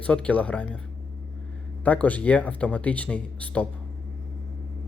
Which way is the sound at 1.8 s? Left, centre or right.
Centre.